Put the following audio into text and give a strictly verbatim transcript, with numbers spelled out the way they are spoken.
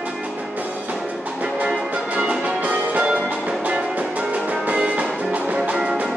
(no speech)